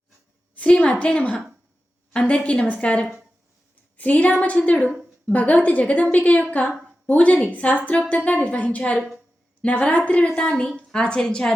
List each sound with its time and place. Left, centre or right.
0.5 s a woman's voice: centre